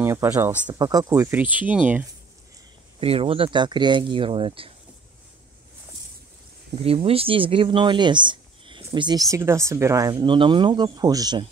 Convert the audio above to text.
Пожалуйста, по какой причине природа так реагирует? Грибы здесь, грибной лес. Мы здесь всегда собираем, но намного позже.